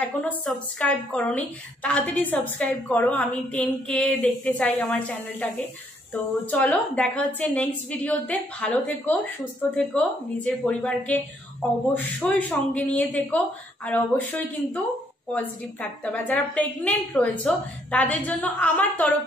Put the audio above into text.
এখনও সাবস্ক্রাইব করোনি, তাড়াতাড়ি সাবস্ক্রাইব করো। আমি 10K দেখতে চাই আমার চ্যানেলটাকে। তো চলো, দেখা হচ্ছে নেক্সট ভিডিওতে। ভালো থেকো, সুস্থ থেকো, নিজের পরিবারকে অবশ্যই সঙ্গে নিয়ে থেকো, আর অবশ্যই কিন্তু পজিটিভ থাকতে হবে। আর যারা প্রেগনেন্ট রয়েছে তাদের জন্য আমার তরফ